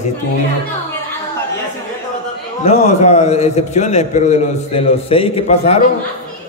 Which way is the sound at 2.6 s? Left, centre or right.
Centre.